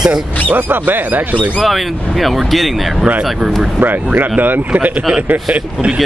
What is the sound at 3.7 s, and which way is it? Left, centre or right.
Speech, right.